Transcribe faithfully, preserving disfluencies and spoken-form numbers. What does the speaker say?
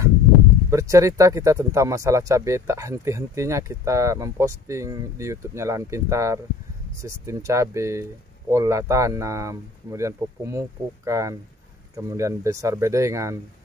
Bercerita kita tentang masalah cabai, tak henti-hentinya kita memposting di YouTube-nya Lahan Pintar, sistem cabai, pola tanam, kemudian pemupukan, kemudian besar bedengan.